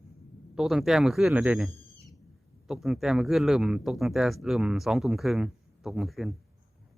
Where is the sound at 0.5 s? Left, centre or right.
Centre.